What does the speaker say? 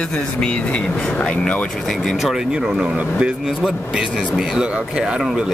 Business meeting. I know what you're thinking, Jordan, you don't know no business. What business meeting? Look, okay, I don't really